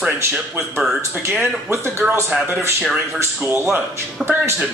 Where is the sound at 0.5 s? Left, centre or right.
Centre.